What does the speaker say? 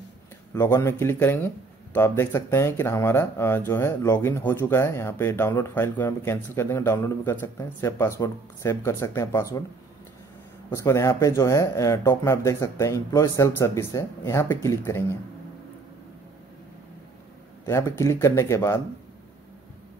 Log on में click करेंगे तो आप देख सकते हैं कि हमारा जो है लॉगिन हो चुका है। यहाँ पे डाउनलोड फाइल को यहाँ पे कैंसिल कर देंगे, डाउनलोड भी कर सकते हैं, save password save कर सकते हैं पासवर्ड। उसके बाद यहाँ पे जो है टॉप में आप देख सकते हैं employ self service है, यहाँ पे क्लिक करेंगे। तो यहाँ पे क्लिक करने के बाद